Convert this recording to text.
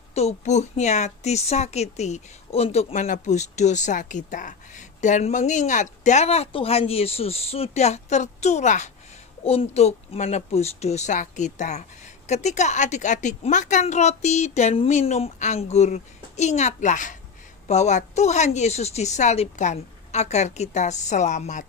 Tubuhnya disakiti untuk menebus dosa kita. Dan mengingat darah Tuhan Yesus sudah tercurah untuk menebus dosa kita. Ketika adik-adik makan roti dan minum anggur, ingatlah bahwa Tuhan Yesus disalibkan agar kita selamat.